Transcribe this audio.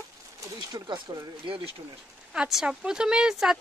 এটা স্টোন কাজ করে, রিয়েল স্টোনের। আচ্ছা, প্রথমে।